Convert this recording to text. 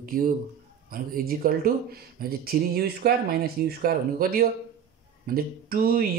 Cube भनेको is equal to भनेपछि 3 u square minus u square भनेको कति हो भन्दा 2।